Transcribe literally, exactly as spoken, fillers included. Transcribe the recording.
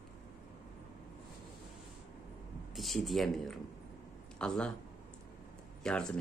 Bir şey diyemiyorum. Allah yardım